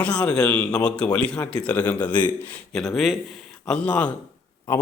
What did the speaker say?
வரலாறுகள் நமக்கு வழிகாட்டி தருகின்றது. எனவே அல்லாஹ்.